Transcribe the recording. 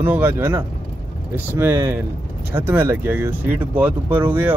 दोनों का जो है ना इसमें छत में लग गया, क्योंकि सीट बहुत ऊपर हो गई है।